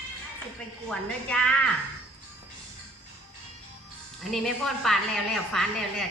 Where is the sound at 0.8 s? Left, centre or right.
Centre.